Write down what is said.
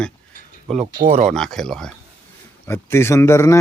ઓલો કોરો નાખેલો હે, અતિ સુંદર ને.